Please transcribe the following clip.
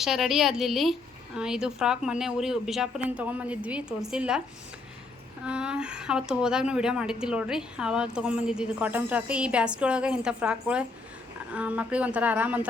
Ready ಆದ್ಲಿಲ್ಲಿ. ಇದು frock ಮೊನ್ನೆ ಊರಿಗೆ ಬಿಜಾಪುರಿಂದ ತೊಗೊಂಬಂದಿದ್ವಿ, ತೋರಿಸಿಲ್ಲ. ಅವತ್ತು ಹೋದಾಗ ವಿಡಿಯೋ ಮಾಡಿದ್ದಿಲ್ಲ ನೋಡ್ರಿ. ಆವಾಗ ತೊಗೊಂಬಂದಿದ್ದು ಇದು ಕಾಟನ್ ಫ್ರಾಕ್. ಈ ಬ್ಯಾಸ್ಗೆ ಒಳಗೆ ಇಂಥ ಫ್ರಾಕ್ಗಳು ಮಕ್ಳಿಗೆ ಒಂಥರ ಆರಾಮ್ ಅಂತ.